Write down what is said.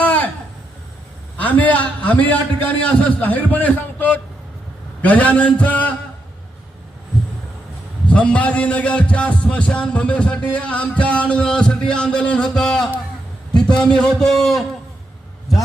आम्ही या ठिकाणी असं जाहीरपणे सांगतो, गजाननचं संभाजीनगरच्या स्मशानभूमीसाठी आमच्या अनुदानासाठी आंदोलन होतं, तिथं मी होतो.